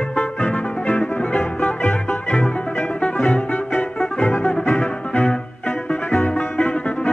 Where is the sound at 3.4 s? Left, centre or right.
Left.